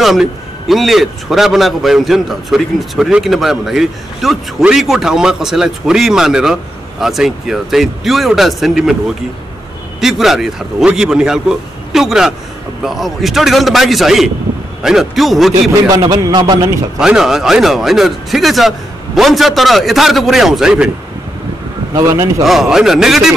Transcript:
हामीले यिनले छोरा बनाएको भए हुन्थ्यो नि त, छोरी नै किन बनायो भन्दाखेरि त्यो छोरीको ठाउँमा कसैलाई छोरी मानेर चाहिँ त्यो एउटा सेन्टिमेन्ट हो कि ती कुराहरू यथार्थ हो कि भन्ने खालको त्यो कुरा स्टडी गर्नु त बाँकी छ है, होइन? त्यो हो कि बन्न पनि नबन्न नि सक्छ, होइन होइन होइन, ठिकै छ बन्छ, तर यथार्थ कुरै आउँछ है फेरि, नबन्न नि सक्छ, होइन, नेगेटिभ।